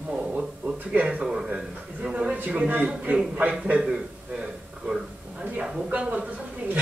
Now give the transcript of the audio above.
뭐 어떻게 해석을 해야 되나? 제 생각에 지금 이 그 화이트헤드 그걸 아니, 못 간 것도 선택이야.